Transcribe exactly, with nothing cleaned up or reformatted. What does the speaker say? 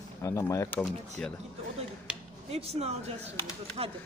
Anam ayakkabım gitti ya da. Gitti, o da gitti. Hepsini alacağız şimdi. Dur hadi.